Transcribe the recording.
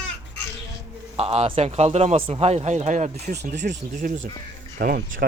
Aa, sen kaldıramazsın. Hayır hayır hayır, düşürsün düşürürsün düşürürsün. Tamam, çıkar.